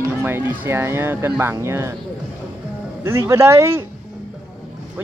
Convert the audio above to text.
Nhưng mày đi xe nhá, cân bằng nhá. Đứng gì vào đây?